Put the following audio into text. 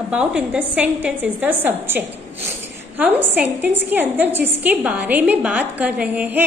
About in the sentence is the subject. हम sentence के अंदर जिसके बारे में बात कर रहे हैं।